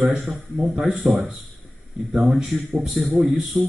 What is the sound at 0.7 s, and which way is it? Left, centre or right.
Speech, centre.